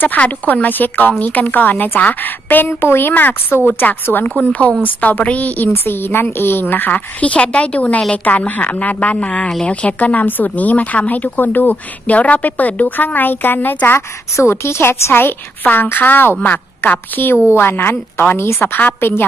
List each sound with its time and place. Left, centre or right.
0.0 s a woman's voice: left
4.4 s a woman's voice: left
5.7 s a woman's voice: left
6.2 s a woman's voice: left
13.8 s a woman's voice: left
15.1 s a woman's voice: left
17.6 s a woman's voice: left